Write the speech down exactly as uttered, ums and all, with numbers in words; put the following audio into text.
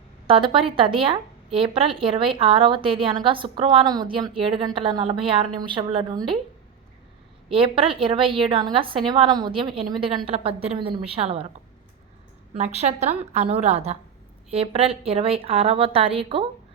తదుపరి తదియ ఏప్రిల్ ఇరవై ఆరవ తేదీ అనగా శుక్రవారం ఉదయం ఏడు గంటల నలభై ఆరు నిమిషముల నుండి ఏప్రిల్ ఇరవై ఏడు అనగా శనివారం ఉదయం ఎనిమిది గంటల పద్దెనిమిది నిమిషాల వరకు. నక్షత్రం అనురాధ ఏప్రిల్ ఇరవై ఆరవ తారీఖు.